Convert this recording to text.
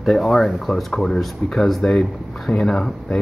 They are in close quarters because they, you know, they